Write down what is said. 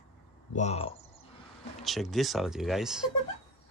Wow. Check this out, you guys.